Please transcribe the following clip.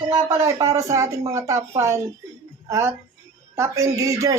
Ito nga pala ay para sa ating mga top fan at top engager.